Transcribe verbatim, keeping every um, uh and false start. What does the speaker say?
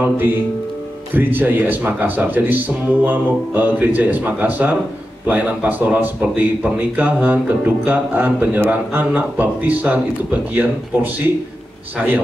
Di Gereja Y S Makassar. Jadi semua uh, Gereja Y S Makassar, pelayanan pastoral seperti pernikahan, kedukaan, penyerahan anak, baptisan, itu bagian porsi saya.